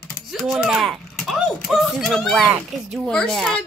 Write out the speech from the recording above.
Doing that. Oh, it's super black. It's doing that.